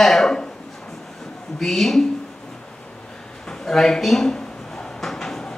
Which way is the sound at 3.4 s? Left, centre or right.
Centre.